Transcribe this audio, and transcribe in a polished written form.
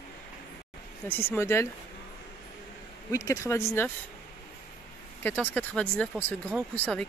Voici ce modèle. 8,99. 14,99 pour ce grand coussin avec